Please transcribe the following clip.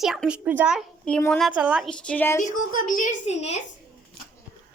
Yapmış güzel limonatalar içeceğiz. Bir kokabilirsiniz.